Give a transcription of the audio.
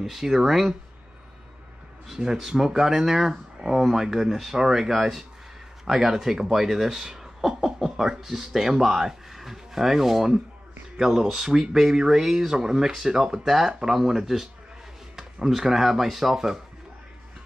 You see the ring? See that smoke got in there? Oh my goodness. All right, guys. I got to take a bite of this. All right, just stand by. Hang on. Got a little Sweet Baby Ray's. I'm going to mix it up with that, but I'm just going to have myself a